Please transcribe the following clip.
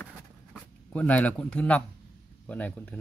Cuộn này là cuộn thứ 5. Cuộn này cuộn thứ.